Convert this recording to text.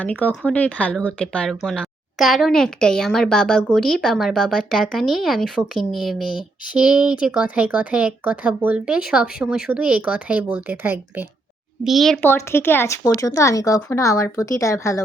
আমি কখনোই ভালো হতে পারবো না। কারণ একটাই, আমার বাবা গরিব, আমার বাবার টাকা নেই, আমি ফকিন্নির মেয়ে। সেই যে কথায় কথায় এক কথা বলবে, সবসময় শুধু এই কথাই বলতে থাকবে। বিয়ের পর থেকে আজ পর্যন্ত আমি কখনো আমার প্রতি তার ভালো।